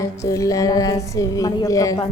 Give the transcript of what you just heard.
తులారాశి మన యొక్క.